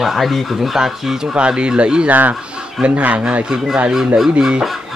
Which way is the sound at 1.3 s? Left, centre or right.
Right.